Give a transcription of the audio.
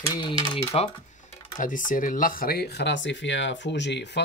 خفيفة. هذه ال série الاخري خراسي فيها فوجي.